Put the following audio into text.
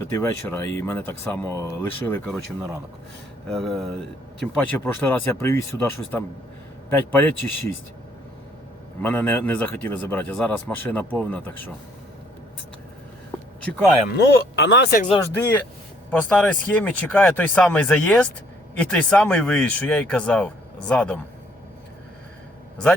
5 вечора, і мене так само лишили, коротше, на ранок. Тим паче, в прошлый раз я привіз сюди щось там 5 палет чи 6. Мене не захотіли забирати, а зараз машина повна, так що. Чекаємо. Ну, а нас, як завжди, по старій схемі чекає той самий заїзд і той самий виїзд, що я і казав, задом.